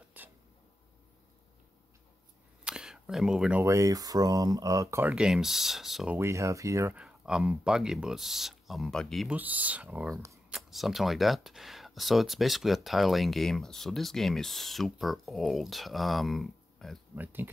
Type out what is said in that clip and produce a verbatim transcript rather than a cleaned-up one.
Right, moving away from uh, card games. So we have here Ambagibus, Ambagibus, or something like that. So it's basically a tile laying game. So this game is super old. Um, I, I think